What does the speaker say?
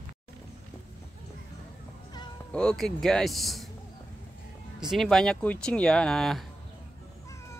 Oke guys, di sini banyak kucing ya. Nah,